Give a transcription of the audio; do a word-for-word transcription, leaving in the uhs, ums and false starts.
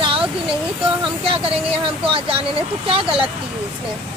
आओगी नहीं तो हम क्या करेंगे, हमको आज जाने नहीं, तो क्या गलत की उसने?